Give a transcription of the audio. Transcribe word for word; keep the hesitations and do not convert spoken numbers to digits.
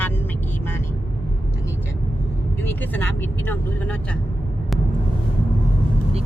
านเมื่อกี้มานี่ อันนี้จะ นี่คือสนามบินพี่น้องดูกันเนาะจ้ะ นี่